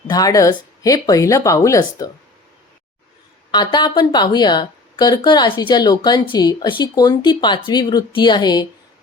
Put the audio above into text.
धाडस हे पहिलं पाऊल असतं. आता आपण पाहूया कर्क राशीच्या लोकांची अशी कोणती पाचवी वृत्ती आहे.